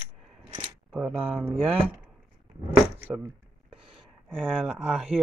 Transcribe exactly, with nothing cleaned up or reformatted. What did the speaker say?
But um, yeah. So, and I hear.